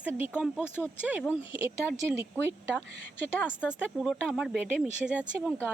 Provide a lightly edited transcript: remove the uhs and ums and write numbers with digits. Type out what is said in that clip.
decomposed হচ্ছে এবং এটার যে লিকুইডটা সেটা আস্তে আস্তে পুরোটা আমার বেডে মিশে যাচ্ছে এবং